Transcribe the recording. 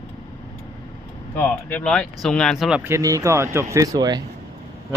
ก็เรียบร้อยส่งงานสำหรับเคสนี้ก็จบสวยๆ